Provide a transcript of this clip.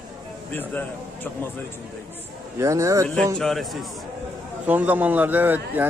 Biz de çıkmazlar içindeyiz. Yani evet, Millet çaresiz. Son zamanlarda evet yani.